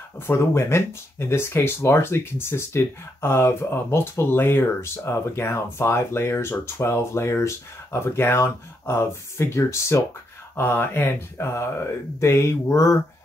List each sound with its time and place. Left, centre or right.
0.3 s speech: left